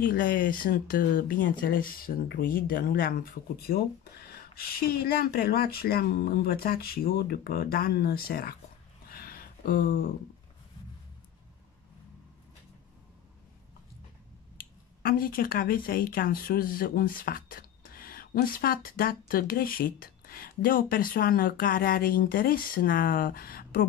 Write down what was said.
Sunt, bineînțeles, sunt druidă, nu le-am făcut eu și le-am preluat și le-am învățat și eu după Dan Seracu. Am zice că aveți aici în sus un sfat. Un sfat dat greșit de o persoană care are interes în a